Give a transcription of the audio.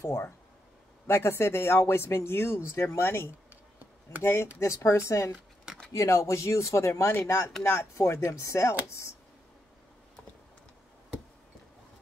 For. Like I said, they always been used, their money. Okay, this person, you know, was used for their money, not for themselves.